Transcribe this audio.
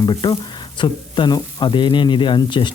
ಬಿಟ್ಟು ಸುತ್ತಲೂ ಅದೇನೇನಿದೆ ಹಂಚು.